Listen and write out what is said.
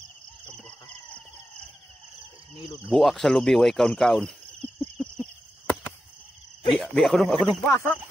Buak sa lubi way kaon-kaon. Bi ako dong, ako dong. Basa.